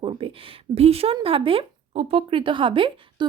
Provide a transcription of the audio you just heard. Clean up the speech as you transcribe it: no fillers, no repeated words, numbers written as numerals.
করবে, ভীষণভাবে উপকৃত হবে।